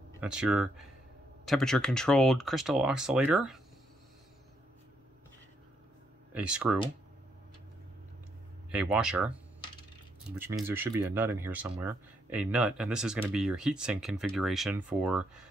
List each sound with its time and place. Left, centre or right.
0.2 s speech: centre
6.3 s speech: centre
8.7 s speech: centre
10.4 s speech: centre